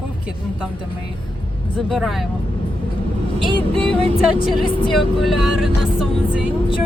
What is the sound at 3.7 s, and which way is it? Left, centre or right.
Music, centre.